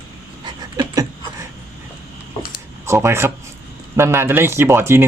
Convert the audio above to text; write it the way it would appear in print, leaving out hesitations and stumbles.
ขอไปครับ นานๆจะเล่นคีย์บอร์ดทีนึง